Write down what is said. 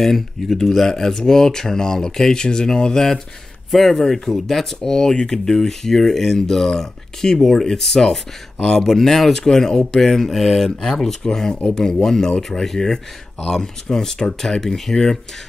You could do that as well. Turn on locations and all that. Very, very cool. That's all you can do here in the keyboard itself. But now let's go ahead and open an app. Let's go ahead and open OneNote right here. Let's go ahead and start typing here.